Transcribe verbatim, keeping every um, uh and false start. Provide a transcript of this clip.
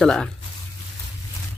ᱪᱟᱞᱟᱜᱼᱟ᱾